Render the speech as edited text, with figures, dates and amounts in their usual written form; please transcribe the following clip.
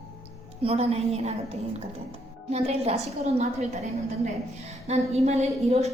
ನೋಡೋಣ ಏನಾಗುತ್ತೆ, ಏನು ಕತೆ ಅಂತ. ಅಂದರೆ ಇಲ್ಲಿ ರಾಶಿಕಾ ಅವ್ರು ಒಂದು ಮಾತು ಹೇಳ್ತಾರೆ, ಏನಂತಂದರೆ, ನಾನು ಈ ಮನೇಲಿ ಇರೋಷ್ಟು.